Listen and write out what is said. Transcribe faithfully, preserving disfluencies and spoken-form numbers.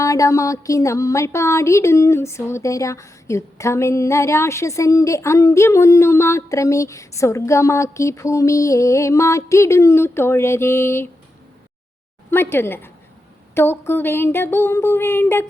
പാഠമാക്കി നമ്മൾ പാടിടുന്നു സോദര. യുദ്ധമെന്ന രാക്ഷസന്റെ അന്ത്യമൊന്നു മാത്രമേ സ്വർഗമാക്കി ഭൂമിയെ മാറ്റിടുന്നു തോഴരേ. മറ്റൊന്ന്, തോക്കു വേണ്ട, ബോംബു വേണ്ട.